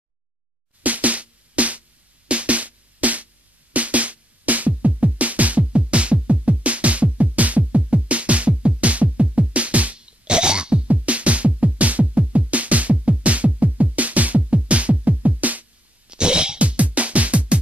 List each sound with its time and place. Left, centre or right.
0.8 s music: right
9.9 s music: right
10.9 s music: right
16.1 s cough: right
16.5 s music: right